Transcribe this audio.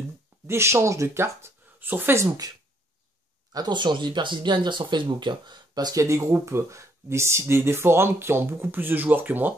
d'échange de cartes sur Facebook. Attention, je persiste bien à dire sur Facebook, hein, parce qu'il y a des groupes, des forums qui ont beaucoup plus de joueurs que moi.